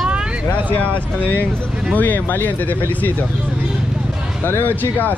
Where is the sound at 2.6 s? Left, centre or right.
Left.